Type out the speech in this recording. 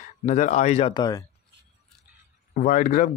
नज़र आ ही जाता है। White grub.